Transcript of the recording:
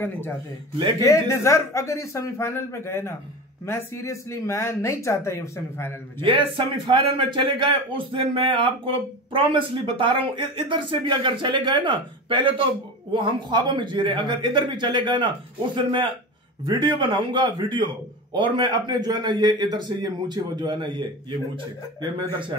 नहीं चाहते, लेकिन ये डिजर्व, अगर ये सेमीफाइनल में गए ना, मैं सीरियसली मैं नहीं चाहता ये सेमीफाइनल में। ये सेमीफाइनल में चले गए उस दिन मैं आपको प्रॉमिसली बता रहा हूं, इधर से भी अगर चले गए ना, पहले तो वो हम ख्वाबों में जी रहे, अगर इधर भी चले गए ना उस दिन मैं वीडियो बनाऊंगा, वीडियो, और मैं अपने जो है ना ये इधर से ये मूछे, वो जो है ना ये मूछे, ये मैं इधर से।